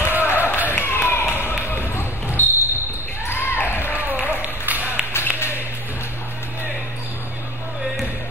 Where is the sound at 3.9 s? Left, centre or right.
Right.